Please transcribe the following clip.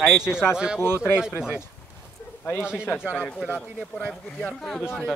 Aici e 6 cu 13. Aici și 6 care la tine până ai făcut iar preluare.